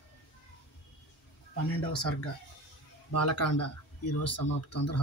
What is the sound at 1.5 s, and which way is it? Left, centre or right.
Speech, left.